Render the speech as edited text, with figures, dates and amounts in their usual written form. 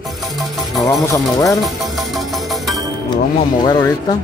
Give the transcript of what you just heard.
Nos vamos a mover. Nos vamos a mover ahorita.